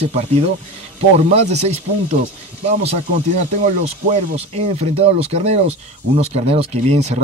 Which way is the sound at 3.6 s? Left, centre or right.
Right.